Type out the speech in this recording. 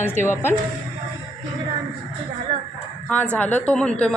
देऊ आपण. झालं. हां, झालं. तो म्हणतोय.